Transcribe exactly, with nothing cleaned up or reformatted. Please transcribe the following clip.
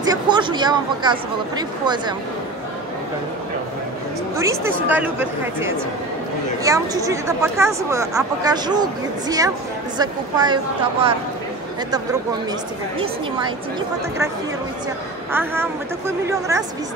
Где кожу я вам показывала при входе. Туристы сюда любят ходить. Я вам чуть-чуть это показываю, а покажу, где закупают товар. Это в другом месте. Говорит, не снимайте, не фотографируйте. Ага, мы такой миллион раз везде.